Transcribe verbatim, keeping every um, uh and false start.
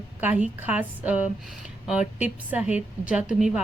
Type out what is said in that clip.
काही खास टिप्स आहेत ज्या तुम्ही.